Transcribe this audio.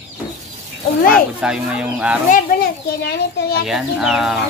Pagod tayo ngayong araw. Ayan,